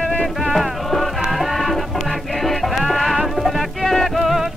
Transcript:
Venga. La mula quiere gozar. La mula quiere gozar.